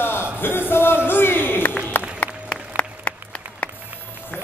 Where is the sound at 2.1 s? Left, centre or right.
Centre.